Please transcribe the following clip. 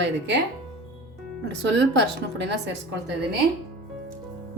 ಇದಕ್ಕೆ ನೋಡಿ, ಸ್ವಲ್ಪ ಅರಿಶಿನ ಪುಡಿನ ಸೇರಿಸ್ಕೊಳ್ತಾ ಇದ್ದೀನಿ.